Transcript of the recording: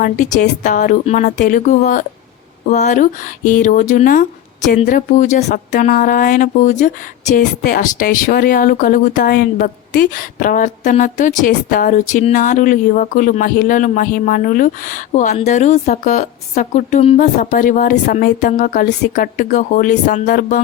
వంటి చేస్తారు. మన తెలుగు వారు ఈ రోజున చంద్రపూజ, సత్యనారాయణ పూజ చేస్తే అష్టైశ్వర్యాలు కలుగుతాయని భక్తి ప్రవర్తనతో చేస్తారు. చిన్నారులు, యువకులు, మహిళలు, మహిమనులు అందరూ సకుటుంబ సపరివార సమేతంగా కలిసికట్టుగా హోలీ సందర్భంగా.